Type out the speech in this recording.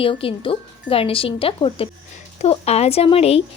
দিয়েও কিন্তু গার্নিশিংটা করতে। তো আজ আমার এই